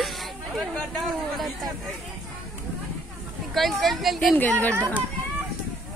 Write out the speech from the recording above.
गइल गइल गइल। तीन गइल गड्ढा।